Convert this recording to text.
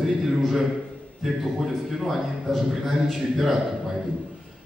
Зрители уже, те, кто ходит в кино, они даже при наличии пиратки пойдут.